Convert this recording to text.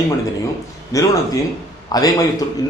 மனிதனையும் நிறுவனத்தையும் அதே மாதிரி.